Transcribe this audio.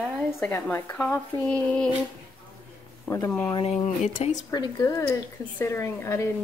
Guys, I got my coffee for the morning. It tastes pretty good considering I didn't